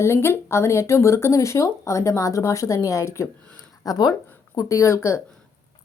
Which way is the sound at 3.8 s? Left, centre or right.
Left.